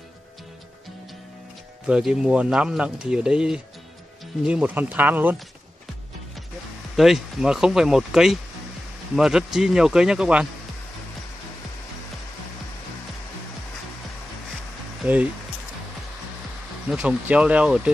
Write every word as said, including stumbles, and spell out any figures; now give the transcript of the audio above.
Về cái mùa nám nặng thì ở đây như một hòn than luôn. Đây mà không phải một cây mà rất chi nhiều cây nha các bạn. Đây, nó sống treo leo ở trên.